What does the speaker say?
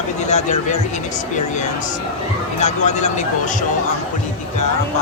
Nila, they're very inexperienced. Ginagawa nilang negosyo ang politika, ang